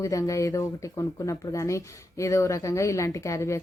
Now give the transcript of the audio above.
విధంగా ఏదో ఒకటి కొనుక్కున్నప్పుడు కానీ ఏదో రకంగా ఇలాంటి క్యారీ బ్యాగ్స్.